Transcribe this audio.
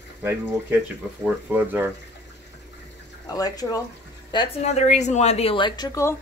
Maybe we'll catch it before it floods our electrical. That's another reason why the electrical.